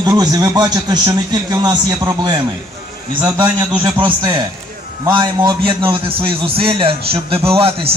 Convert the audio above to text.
Друзі, ви бачите, що не тільки в нас є проблеми. І завдання дуже просте. Маємо об'єднувати свої зусилля, щоб добиватися.